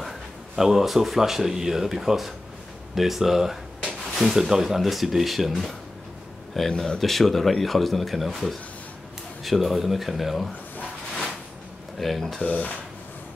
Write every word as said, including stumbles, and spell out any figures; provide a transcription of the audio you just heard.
I will also flush the ear because there's a, since the dog is under sedation, and uh, just show the right horizontal canal first. Show the horizontal canal, and uh,